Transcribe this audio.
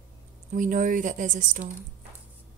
We know that there's a storm.